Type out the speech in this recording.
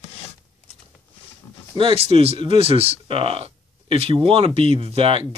Next is, this is, if you want to be that